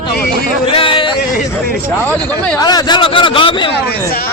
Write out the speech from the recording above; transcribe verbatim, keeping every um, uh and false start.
અરે ચાલો કરો ગમે.